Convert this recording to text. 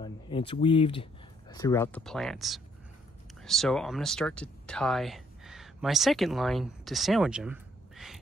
And it's weaved throughout the plants. So I'm going to start to tie my second line to sandwich them.